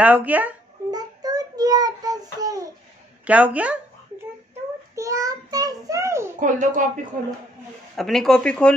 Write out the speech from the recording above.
क्या हो गया? क्या हो गया? खोल दो कॉपी, खोलो। अपनी कॉपी खोलो।